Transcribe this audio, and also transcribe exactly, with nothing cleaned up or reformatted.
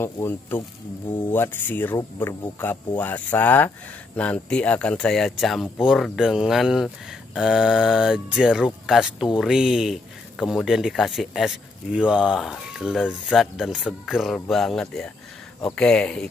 Untuk buat sirup berbuka puasa nanti akan saya campur dengan eh, jeruk kasturi, kemudian dikasih es, ya lezat dan seger banget ya. Oke.